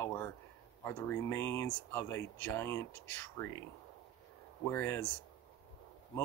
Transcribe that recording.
Are the remains of a giant tree, whereas